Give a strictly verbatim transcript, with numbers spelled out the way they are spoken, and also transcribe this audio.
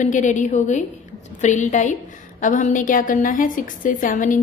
बनके रेडी हो गई फ्रिल टाइप। अब हमने क्या करना है, सिक्स से सेवन इंच।